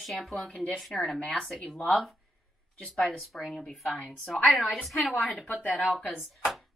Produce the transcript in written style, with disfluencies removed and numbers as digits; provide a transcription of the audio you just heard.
Shampoo and conditioner and a mask that you love, just buy the spray and you'll be fine. So I don't know. I just kind of wanted to put that out because